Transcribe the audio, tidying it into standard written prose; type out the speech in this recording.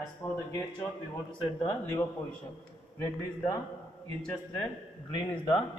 As per the gear chart, we want to set the lever position. Red is the inches thread, green is the